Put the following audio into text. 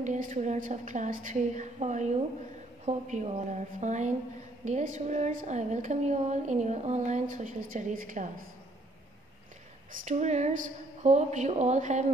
Dear students of class 3, how are you? Hope you all are fine. Dear students, I welcome you all in your online social studies class. Students, hope you all have